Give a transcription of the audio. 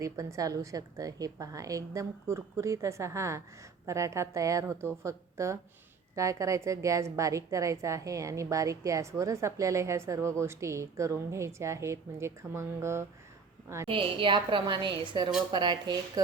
पण चालू शकतं. हे पहा, एकदम कुरकुरीत असा हा पराठा तयार होतो. फक्त काय करायचं, गॅस बारीक करायचा आहे आणि बारीक गॅसवरच आपल्याला ह्या सर्व गोष्टी करून घ्यायच्या आहेत. म्हणजे खमंग हे याप्रमाणे सर्व पराठे.